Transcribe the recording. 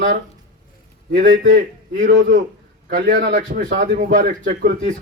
ఏదైతే ఈరోజు కళ్యాణ లక్ష్మి షాదీ ముబారక్ చెక్కులు.